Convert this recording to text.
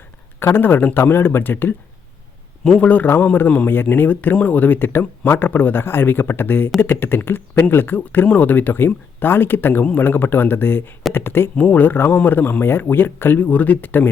கடந்த வருடம் தமிழ்நாடு பட்ஜெட்டில் மூவலூர் ராமாமிர்தம் அம்மையார் நினைவு திருமண உதவி திட்டம் மாற்றப்படுவதாக அறிவிக்கப்பட்டது. இந்த திட்டத்தின் கீழ் பெண்களுக்கு திருமண உதவித்தொகையும் தாலிக்கு தங்கமும் வழங்கப்பட்டு வந்தது. இந்த திட்டத்தை மூவலூர் ராமாமிர்தம் அம்மையார் உயர் கல்வி உறுதி திட்டம்.